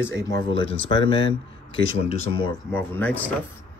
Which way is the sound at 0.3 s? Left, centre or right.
Centre.